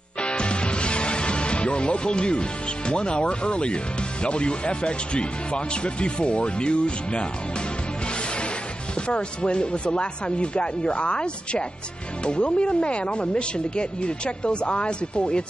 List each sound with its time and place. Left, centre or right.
0.2 s music: left
2.9 s speech: left
8.9 s speech: left